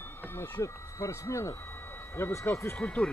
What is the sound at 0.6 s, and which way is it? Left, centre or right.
Speech, left.